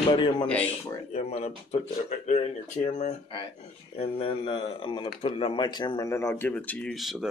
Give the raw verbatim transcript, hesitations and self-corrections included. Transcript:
Buddy, I'm gonna, Yeah, you go for it. I'm gonna put that right there in your camera. All right. And then uh, I'm gonna put it on my camera and then I'll give it to you so that.